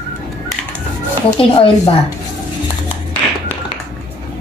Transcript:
Cooking oil ba?